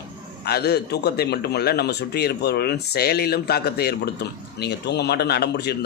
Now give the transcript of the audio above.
அது தூக்கத்தை மட்டுமல்ல, நம்ம சுற்றி இருப்பவர்களின் செயலிலும் தாக்கத்தை ஏற்படுத்தும். நீங்கள் தூங்க மாட்டேன்னு அடம் பிடிச்சிருந்தாலும்.